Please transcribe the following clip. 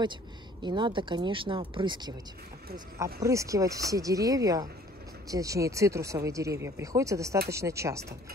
И надо, конечно, опрыскивать. Опрыскивать все деревья, точнее цитрусовые деревья, приходится достаточно часто.